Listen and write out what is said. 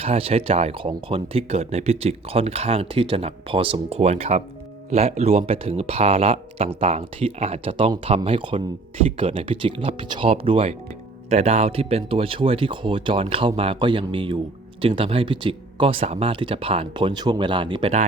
ค่าใช้จ่ายของคนที่เกิดในพิจิกค่อนข้างที่จะหนักพอสมควรครับ และรวมไปถึงภาระต่างๆ ที่อาจจะต้องทำให้คนที่เกิดในพิจิกรับผิดชอบด้วย แต่ดาวที่เป็นตัวช่วยที่โคจรเข้ามาก็ยังมีอยู่ จึงทำให้พิจิกก็สามารถที่จะผ่านพ้นช่วงเวลานี้ไปได้